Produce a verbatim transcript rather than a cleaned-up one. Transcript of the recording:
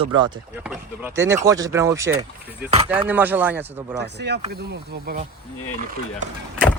Добрати. Я хочу добрати. Ти не хочеш прям вообще. Пиздец. Тебе нема желання це добрати. Так це я придумав два бара. Не, ніхуя.